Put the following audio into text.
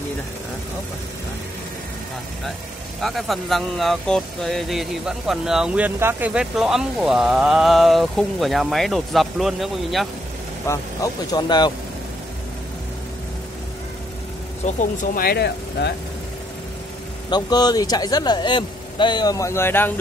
Nhìn này, đấy, ốc này. Đấy. Đấy. Các cái phần rằng cột rồi gì thì vẫn còn nguyên các cái vết lõm của khung của nhà máy đột dập luôn nhé quý vị nhá. Vâng, ốc thì tròn đều. Số khung số máy đây ạ. Đấy. Động cơ thì chạy rất là êm. Đây mọi người đang.